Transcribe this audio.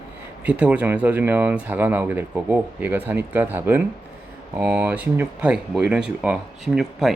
피타고라스 정리를 써주면 4가 나오게 될 거고 얘가 4니까 답은 16파이 뭐 이런 식으로 16파이.